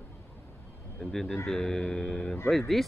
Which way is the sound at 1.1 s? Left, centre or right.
Centre.